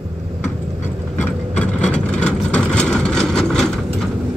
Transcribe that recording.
(no speech)